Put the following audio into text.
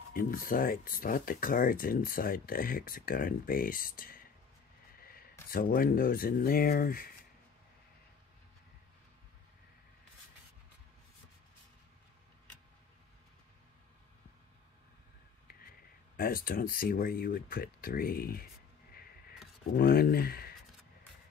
Inside, slot the cards inside the hexagon based. So one goes in there. I just don't see where you would put three. One.